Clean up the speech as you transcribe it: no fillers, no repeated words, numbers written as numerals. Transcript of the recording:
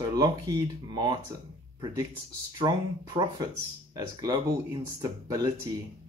So Lockheed Martin predicts strong profits as global instability